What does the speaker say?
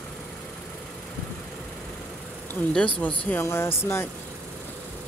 And this was here last night.